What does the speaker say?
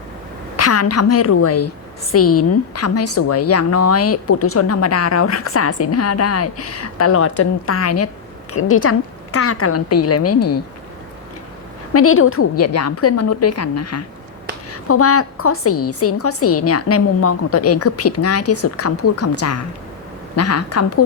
ทานทำให้รวย ศีลทำให้สวย อย่างน้อยปุถุชนธรรมดาเรารักษาศีลห้าได้ ตลอดจนตายเนี่ยดิฉันกล้าการันตีเลยไม่มี ไม่ได้ดูถูกเหยียดหยามเพื่อนมนุษย์ด้วยกันนะคะ เพราะว่าข้อ4ศีลข้อ4เนี่ยในมุมมองของตนเองคือผิดง่ายที่สุดคำพูดคำจา นะคะคำพูด